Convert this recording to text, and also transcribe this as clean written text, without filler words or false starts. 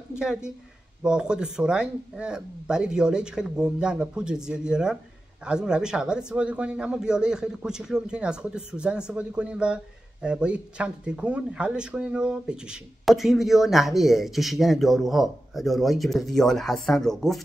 می‌کردی با خود سرنگ. برای ویالایی که خیلی گندن و پودر زیادی دارن از اون روش اول استفاده کنین، اما ویالای خیلی کوچیک رو می‌تونین از خود سوزن استفاده کنین و با یک چند تکون حلش کنین و بکشین. ما تو این ویدیو نحوه کشیدن داروهایی که به ویال هستن رو گفتیم.